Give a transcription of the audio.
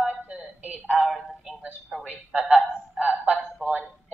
5 to 8 hours of English per week, but that's flexible and